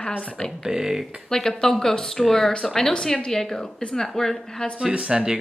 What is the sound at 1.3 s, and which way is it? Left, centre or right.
A woman's voice, centre.